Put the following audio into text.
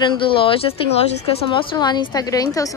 Lojas, tem lojas que eu só mostro lá no Instagram, então se